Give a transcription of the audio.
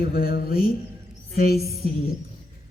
Привели цей світ.